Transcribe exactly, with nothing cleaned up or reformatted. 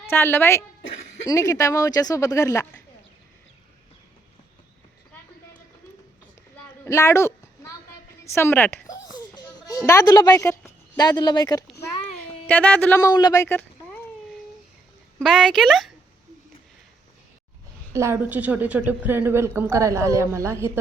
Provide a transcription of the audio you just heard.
चाललं बाई निकिता माऊच्या सोबत घरला. लाडू सम्राट, दादूला बाय कर, दादूला बाय कर, त्या दादूला माऊला बाय कर. बाय केलं. लाडूचे छोटे छोटे फ्रेंड welcome करायला आले आम्हाला. हे.